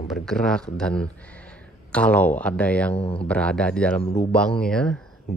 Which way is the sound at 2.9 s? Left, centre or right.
Centre.